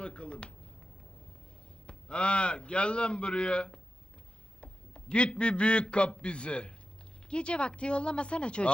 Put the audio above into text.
Bakalım. Ha, gel lan buraya. Git bir büyük kap bize. Gece vakti yollamasana çocuğu.